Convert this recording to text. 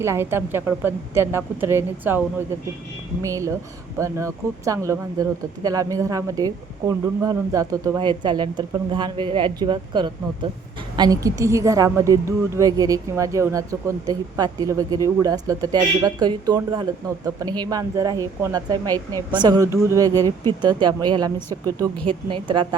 आहेत आमच्याकडं, पण त्यांना कुत्र्याने चावून वगैरे ते मेलं. पण खूप चांगलं मांजर होतं ते. त्याला आम्ही घरामध्ये कोंडून घालून जात होतो बाहेर चालल्यानंतर, पण घाण वगैरे अजिबात करत नव्हतं. आणि कितीही घरामध्ये दूध वगैरे किंवा जेवणाचं कोणतंही पातेलं वगैरे उघडं असलं तर ते अजिबात कधी तोंड घालत नव्हतं. पण हे मांजर आहे, कोणाचाही माहीत नाही, पण सगळं दूध वगैरे पितं, त्यामुळे ह्याला मी शक्यतो घेत नाही. तर आता.